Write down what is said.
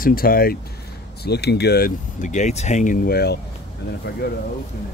And tight. It's looking good. The gate's hanging well. And then if I go to open